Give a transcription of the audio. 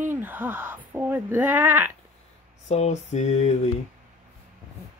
For that. So silly.